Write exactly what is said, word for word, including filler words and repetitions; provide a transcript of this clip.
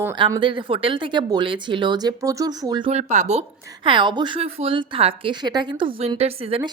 আমাদের হোটেল থেকে বলেছিল যে প্রচুর ফুল টুল পাবো। হ্যাঁ, অবশ্যই ফুল থাকে, সেটা কিন্তু উইন্টার সিজনে।